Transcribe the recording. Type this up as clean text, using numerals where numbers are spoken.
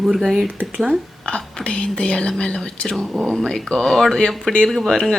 ஊறுகாயும் எடுத்துக்கலாம். அப்படியே இந்த இலை மேலே வச்சிருவோம். ஓ my God, எப்படி இருக்கு பாருங்க.